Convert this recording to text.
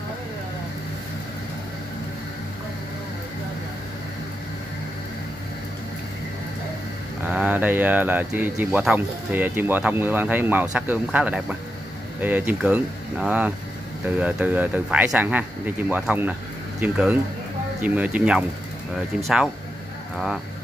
Đây là chim bọ thông. Thì chim bọ thông các bạn thấy màu sắc cũng khá là đẹp mà. Đây chim cưỡng đó, từ phải sang ha. Đây chim bọ thông nè, chim cưỡng, chim nhồng, chim sáo. Đó.